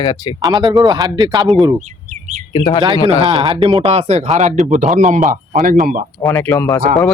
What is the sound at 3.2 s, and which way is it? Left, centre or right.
Speech, right.